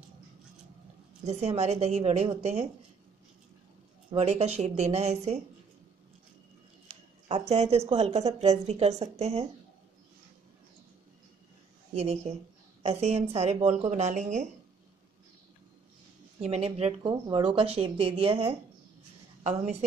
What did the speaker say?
जैसे हमारे दही वड़े होते हैं, वड़े का शेप देना है इसे। आप चाहें तो इसको हल्का सा प्रेस भी कर सकते हैं। ये देखिए, ऐसे ही हम सारे बॉल को बना लेंगे। ये मैंने ब्रेड को वड़ों का शेप दे दिया है। अब हम इसे